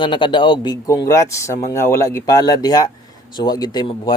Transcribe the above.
Nakadaog, big congrats sa mga wala gipalad diha. So wa gid tay mabuhat.